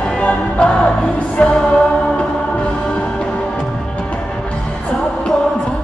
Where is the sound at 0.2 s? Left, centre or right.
Left.